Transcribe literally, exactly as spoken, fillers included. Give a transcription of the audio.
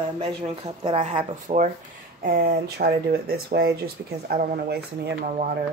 Measuring cup that I had before and try to do it this way just because I don't want to waste any of my water.